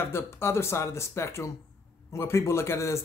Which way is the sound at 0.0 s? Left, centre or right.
Left.